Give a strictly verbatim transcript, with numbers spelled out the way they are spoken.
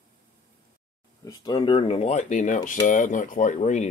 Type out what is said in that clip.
It's thundering and lightning outside, not quite raining.